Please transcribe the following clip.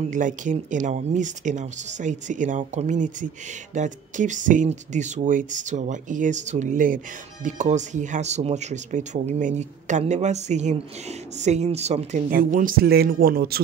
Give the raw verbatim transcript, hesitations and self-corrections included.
Like him in our midst, in our society, in our community, that keeps saying these words to our ears to learn, because he has so much respect for women. You can never see him saying something that you won't learn one or two.